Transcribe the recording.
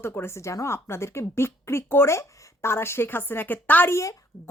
করেছে যেন আপনাদেরকে বিক্রি করে তারা শেখ হাসিনাকে তাড়িয়ে।